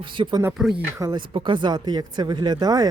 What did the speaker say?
Щоб вона проїхалась, показати, як це виглядає.